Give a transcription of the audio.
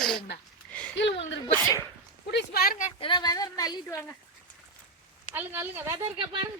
கீழே விழுந்துருக்கு. குடிச்சு பாருங்க, ஏதாவது விதை இருந்தா அள்ளிட்டு வாங்க. அள்ளுங்க அள்ளுங்க, விதை இருக்கா பாருங்க.